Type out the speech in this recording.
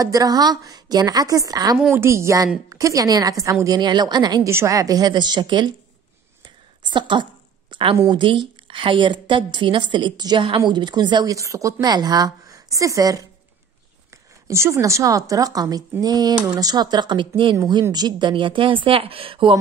قدرها ينعكس عموديا. كيف يعني ينعكس عموديا؟ يعني لو أنا عندي شعاع بهذا الشكل سقط عمودي حيرتد في نفس الاتجاه عمودي، بتكون زاوية السقوط مالها صفر. نشوف نشاط رقم 2، ونشاط رقم 2 مهم جدا يا تاسع، هو.